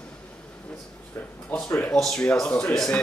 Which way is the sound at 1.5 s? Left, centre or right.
Centre.